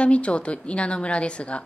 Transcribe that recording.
上町と稲野村ですが。